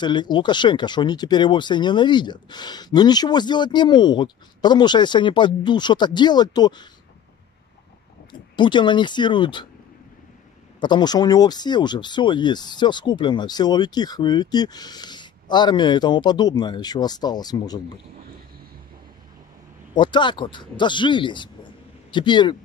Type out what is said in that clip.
Лукашенко, что они теперь его все ненавидят. Но ничего сделать не могут, потому что если они пойдут что-то делать, то Путин аннексирует, потому что у него все уже, все есть, все скуплено, силовики, хуевики, армия и тому подобное еще осталось, может быть. Вот так вот дожились. Теперь.